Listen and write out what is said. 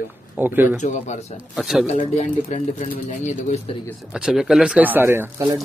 Okay, बच्चों का purse है। अच्छा, colour design different different मिल जाएंगे, ये देखो इस तरीके से। अच्छा भैया, कलर्स का सारे हैं। कलर।